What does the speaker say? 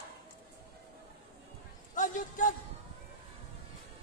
Lanjutkan.